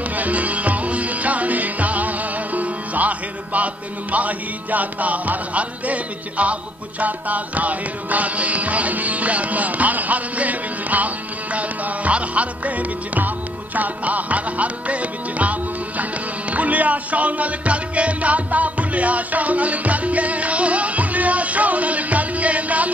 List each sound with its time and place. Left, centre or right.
0.1 s music: right